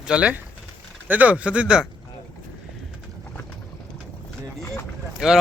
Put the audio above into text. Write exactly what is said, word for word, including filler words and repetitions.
জলে, তাই তো সতীশদা? এবার।